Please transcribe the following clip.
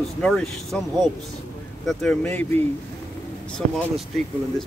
Nourish some hopes that there may be some honest people in this.